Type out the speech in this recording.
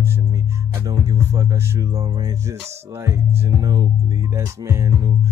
Me. I don't give a fuck, I shoot long range just like Ginobili. That's Manu.